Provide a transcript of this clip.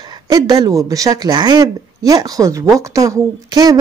الدلو بشكل عام يأخذ وقته كامل.